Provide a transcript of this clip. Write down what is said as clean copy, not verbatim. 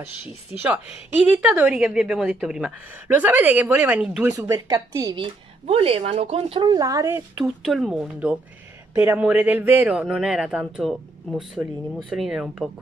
Fascisti, cioè i dittatori che vi abbiamo detto prima. Lo sapete che volevano i due super cattivi? Volevano controllare tutto il mondo. Per amore del vero non era tanto Mussolini, Mussolini era un po'